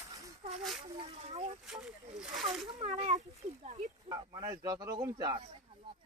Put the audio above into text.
মানে যত রকম চাষ।